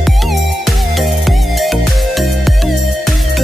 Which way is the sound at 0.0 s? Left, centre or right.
Centre.